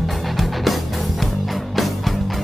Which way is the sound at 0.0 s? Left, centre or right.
Centre.